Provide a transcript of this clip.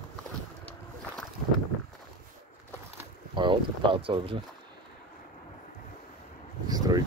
A jo, to vypadá docela dobře. Stroj.